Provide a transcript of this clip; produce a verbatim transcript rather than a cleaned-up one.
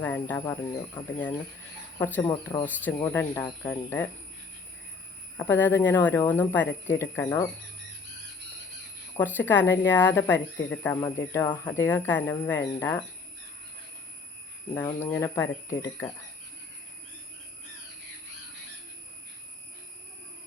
വേണ്ട പറഞ്ഞു. അപ്പം ഞാൻ കുറച്ച് മുട്ട റോസ്റ്റും കൂടെ ഉണ്ടാക്കുന്നുണ്ട്. അപ്പോൾ അതതിങ്ങനെ ഓരോന്നും പരത്തിയെടുക്കണം. കുറച്ച് കനമില്ലാതെ പരത്തിയെടുത്താൽ മതി കേട്ടോ, അധികം കനം വേണ്ട. എന്താ ഒന്നിങ്ങനെ പരത്തിയെടുക്കുക.